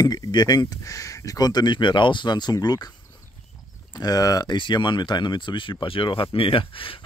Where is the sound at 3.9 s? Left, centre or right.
Left.